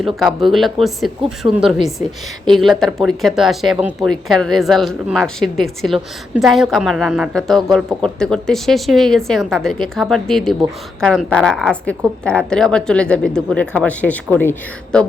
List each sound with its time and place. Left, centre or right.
0.0 s speech: centre